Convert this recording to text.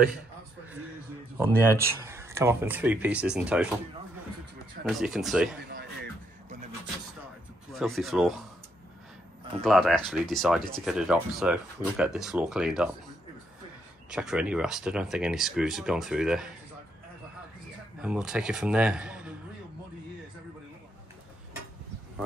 On the edge, come up in three pieces in total. As you can see, filthy floor. I'm glad I actually decided to get it up, so we'll get this floor cleaned up. Check for any rust. I don't think any screws have gone through there. And we'll take it from there.